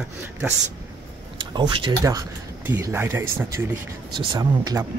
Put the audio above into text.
Das Aufstelldach, die Leiter ist natürlich zusammenklappbar.